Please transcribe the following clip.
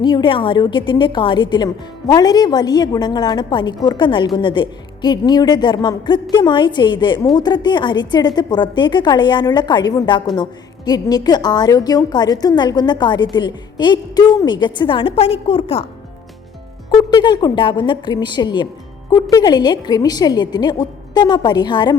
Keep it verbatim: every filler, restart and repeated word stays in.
കിഡ്നിയുടെ ആരോഗ്യത്തിന്റെ കാര്യത്തിലും വളരെ വലിയ ഗുണങ്ങളാണ് പനിക്കൂർക്ക നൽകുന്നത്. കിഡ്നിയുടെ ധർമ്മം കൃത്യമായി ചെയ്ത് മൂത്രത്തെ അരിച്ചെടുത്ത് പുറത്തേക്ക് കളയാനുള്ള കഴിവുണ്ടാക്കുന്നു. കിഡ്നിക്ക് ആരോഗ്യവും കരുത്തും നൽകുന്ന കാര്യത്തിൽ ഏറ്റവും മികച്ചതാണ് പനിക്കൂർക്ക. കുട്ടികൾക്കുണ്ടാകുന്ന കൃമിശല്യം. കുട്ടികളിലെ കൃമിശല്യത്തിന് ഉത്തമ പരിഹാരം.